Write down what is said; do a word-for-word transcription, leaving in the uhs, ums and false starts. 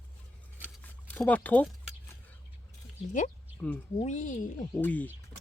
토마토? 이게? 응. 오이. 오이.